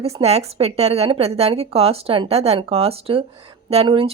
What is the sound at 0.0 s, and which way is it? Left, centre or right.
Speech, right.